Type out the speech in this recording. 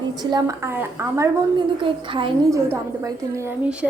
দিচ্ছিলাম। আর আমার বোন কিন্তু কেক খায়নি, যেহেতু আমাদের বাড়িতে নিরামিষ।